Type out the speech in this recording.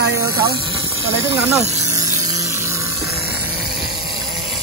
Này cháu, lấy thước ngắn không?